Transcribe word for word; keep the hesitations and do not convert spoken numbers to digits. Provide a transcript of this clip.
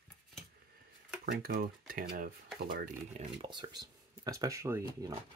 Brinko, Tanev, Vilardi, and Balcers. Especially, you know,